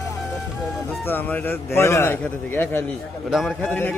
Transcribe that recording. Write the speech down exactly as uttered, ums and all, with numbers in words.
দোস্ত, আমার এটা দেয় নাই খেতে থেকে এক হালি, ওটা আমার খেতে থেকে।